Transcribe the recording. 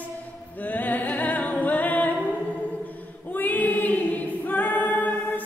Than when we first.